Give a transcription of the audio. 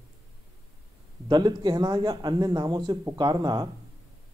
दलित कहना या अन्य नामों से पुकारना।